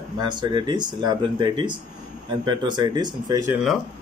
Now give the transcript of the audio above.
Mastoiditis, labyrinthitis and petrositis and facial nerve.